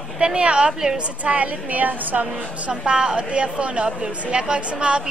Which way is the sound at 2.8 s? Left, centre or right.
Right.